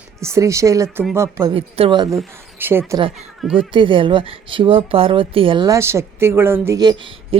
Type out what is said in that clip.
ಶ್ರೀಶೈಲ ತುಂಬ ಪವಿತ್ರವಾದ ಕ್ಷೇತ್ರ, ಗೊತ್ತಿದೆ ಅಲ್ವಾ? ಶಿವ ಪಾರ್ವತಿ ಎಲ್ಲ ಶಕ್ತಿಗಳೊಂದಿಗೆ.